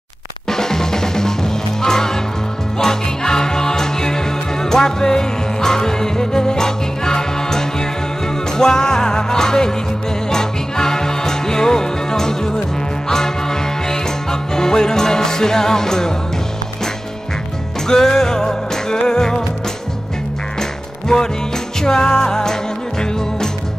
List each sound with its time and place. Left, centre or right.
0.5 s music: centre
17.8 s music: centre
21.1 s music: centre